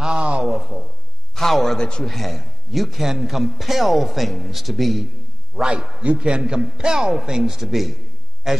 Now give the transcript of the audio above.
Powerful power that you have. You can compel things to be right. You can compel things to be as